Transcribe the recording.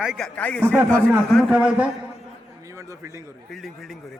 काय काय घेशील? पुढचा सामना सुरू ठेवायचा आहे. मी म्हणतो फिल्डिंग करूया. फिल्डिंग करूया.